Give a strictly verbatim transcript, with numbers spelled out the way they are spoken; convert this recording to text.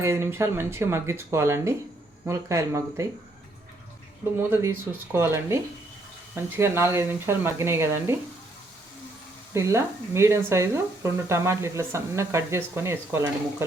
ఐదు నిమిషాలు మంచిగా మగ్గించుకోవాలండి. ములక్కాయలు మగ్గుతాయి. ఇప్పుడు మూత తీసి చూసుకోవాలండి. మంచిగా నాలుగైదు నిమిషాలు మగ్గినాయి కదండి. ఇప్పుడు ఇలా మీడియం సైజు రెండు టమాటాలు ఇట్లా సన్నగా కట్ చేసుకొని వేసుకోవాలండి ముక్కలు.